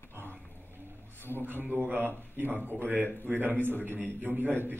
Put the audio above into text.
その感動が今ここで上から見てた時に蘇って。